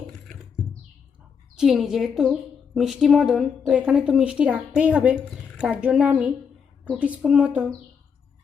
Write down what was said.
চিনি। যেহেতু মিষ্টি মদন, তো এখানে তো মিষ্টি রাখতেই হবে, তার জন্য আমি 2 স্পুন মতো।